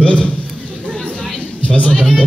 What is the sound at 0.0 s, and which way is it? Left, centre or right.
Speech, left.